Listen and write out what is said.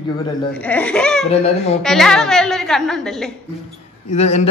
ഇവരെല്ലാരും നോക്കും. എല്ലാവരും മേളിലൊരു കണ്ണുണ്ടല്ലേ? ഇത് എന്റെ.